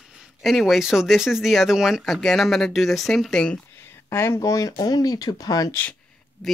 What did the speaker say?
Anyway, so this is the other one. Again, I'm going to do the same thing. I am going only to punch.